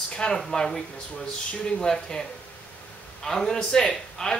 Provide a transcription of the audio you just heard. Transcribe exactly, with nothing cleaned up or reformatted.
Kind of my weakness was shooting left-handed. I'm gonna say it. I've